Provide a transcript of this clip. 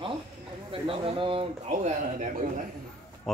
Nó đổ ra là đẹp luôn đấy.